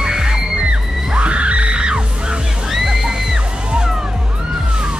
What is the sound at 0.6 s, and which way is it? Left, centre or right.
Music, right.